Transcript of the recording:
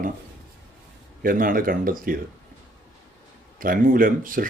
എന്നാണ് കണ്ടെത്തിയത്. തന്മൂലം.